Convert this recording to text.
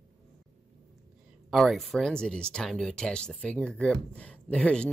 Alright friends, it is time to attach the finger grip. There is